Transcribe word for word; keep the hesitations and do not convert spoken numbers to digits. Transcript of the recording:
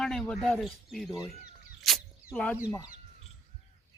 વધારે સ્પીડ હોય પ્લાઝમા.